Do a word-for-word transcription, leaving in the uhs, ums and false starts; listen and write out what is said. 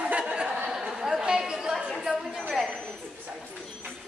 Okay, good luck and go when you're ready.